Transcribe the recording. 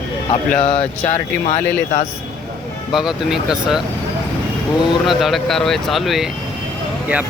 आपल्या चार टीम आलेले आहेत आज. बघा तुम्ही कसं पूर्ण धडक कारवाई चालू आहे. या.